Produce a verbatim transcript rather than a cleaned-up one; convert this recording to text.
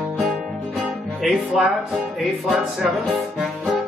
A flat, A flat seventh.